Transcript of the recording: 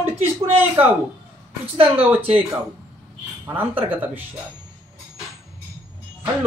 నుండి తీసుకునేవి కావు, ఉచితంగా వచ్చేవి కావు. మన అంతర్గత విషయాలు. కళ్ళు.